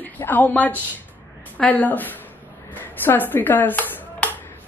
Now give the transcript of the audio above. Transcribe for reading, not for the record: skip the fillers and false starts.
How much I love Swastika's.